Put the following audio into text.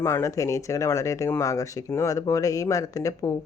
തേനീച്ചകളെ വളരെയധികം ആകർഷിക്കുന്നു. അതുപോലെ ഈ മരത്തിന്റെ പൂ.